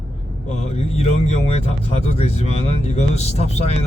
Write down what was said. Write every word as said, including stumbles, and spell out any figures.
어, 이- 이런 경우에 다 가도 되지만은 이거는 stop sign.